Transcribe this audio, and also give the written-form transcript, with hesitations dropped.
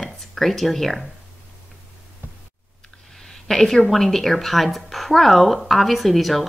Great deal here. Now, if you're wanting the AirPods Pro, obviously these are a